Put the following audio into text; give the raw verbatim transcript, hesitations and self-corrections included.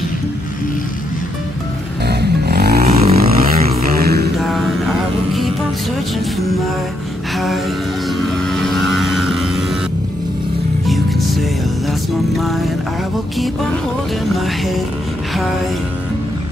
Even if I'm falling down, I will keep on searching for my highs. You can say I lost my mind, I will keep on holding my head high.